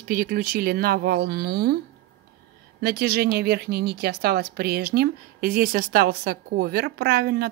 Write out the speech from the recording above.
Переключили на волну. Натяжение верхней нити осталось прежним. Здесь остался ковер, правильно.